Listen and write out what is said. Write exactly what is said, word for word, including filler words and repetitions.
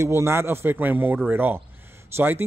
It will not affect my motor at all. So I think.